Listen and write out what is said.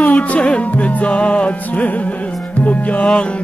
Էլ մեծացրել ես քո կյանք։